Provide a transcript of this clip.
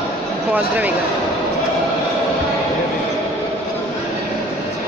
Pozdravi ga.